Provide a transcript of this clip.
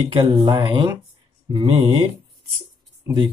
Vertical line meets the